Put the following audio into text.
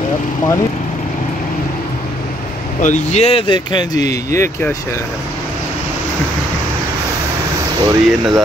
पानी। और ये देखें जी, ये क्या शय है। और ये नज़ारा।